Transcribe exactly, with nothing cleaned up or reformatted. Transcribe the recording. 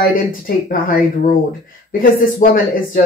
To take the high road, because this woman is just.